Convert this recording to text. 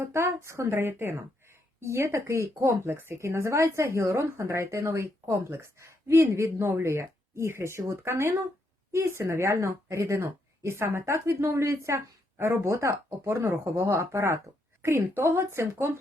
Та з хондроїтином. Є такий комплекс, який називається гіалурон-хондроїтиновий комплекс. Він відновлює і хрящову тканину, і синовіальну рідину. І саме так відновлюється робота опорно-рухового апарату. Крім того, цим комплексом